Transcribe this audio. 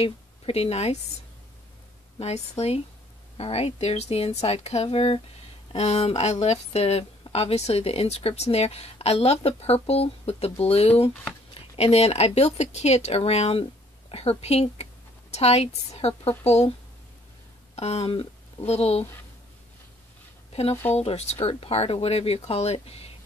Pretty nicely. All right, there's the inside cover. I left the obviously the inscripts in there. I love the purple with the blue, and then I built the kit around her pink tights, her purple little pinafore or skirt part or whatever you call it,